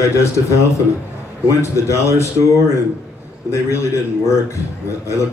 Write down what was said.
Digestive health, and I went to the dollar store and they really didn't work. I looked.